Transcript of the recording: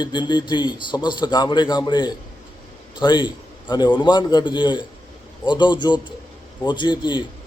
દિલ્હીથી સમસ્ત ગામડે ગામડે થઈ અને હનુમાનગઢ જે ઓધવ જ્યોત પહોંચી હતી.